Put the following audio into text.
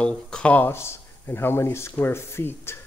Costs and how many square feet.